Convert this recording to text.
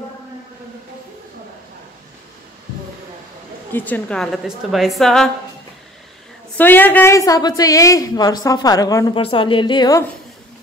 किचनको हालत यस्तो भएछ। सो या गाइस, अब चाहिँ यही घर सफाहरू गर्नुपर्छ अलिअलि हो।